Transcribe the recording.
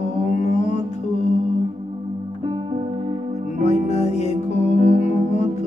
Como tú, no hay nadie como tú.